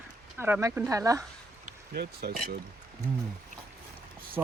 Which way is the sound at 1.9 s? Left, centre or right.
Right.